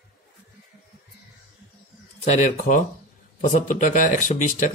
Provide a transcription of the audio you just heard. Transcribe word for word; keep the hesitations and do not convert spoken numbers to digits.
চারের খ, পঁচাত্তর টাকা, একশো বিশ টাকা।